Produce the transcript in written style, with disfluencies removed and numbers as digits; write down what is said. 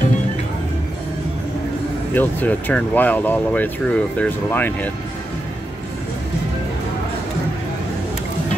He'll turn wild all the way through if there's a line hit.